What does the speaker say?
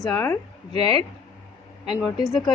Are red. And what is the